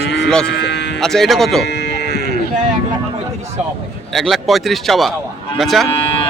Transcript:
Loss হচ্ছে। আচ্ছা, এটা কত? 1,35,000 চাওয়া। 1,35,000 চাওয়া, বেচা?